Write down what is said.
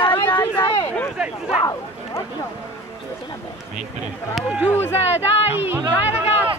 Dai, dai, dai. Giuse, dai, dai ragazzi.